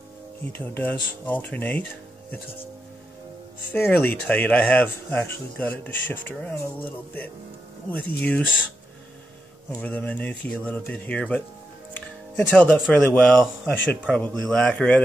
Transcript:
Ito does alternate. It's fairly tight. I have actually got it to shift around a little bit with use over the Menuki a little bit here, but it's held up fairly well. I should probably lacquer it.